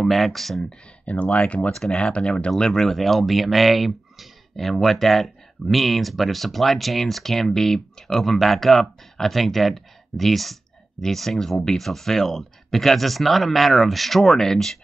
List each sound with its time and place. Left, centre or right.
0.0 s speech: centre
1.1 s speech: left
1.7 s speech: centre
2.6 s speech: centre